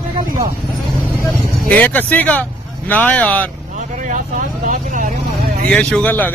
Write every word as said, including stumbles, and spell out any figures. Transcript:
एक अस्सी का ना यार, ये शुगर लग।